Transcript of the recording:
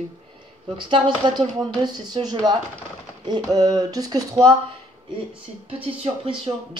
Donc Star Wars Battlefront 2, c'est ce jeu-là. Et Just Cause 3. Et c'est une petite surprise sur.